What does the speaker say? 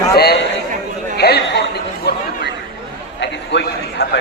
Help for the poor people that is going to be happen.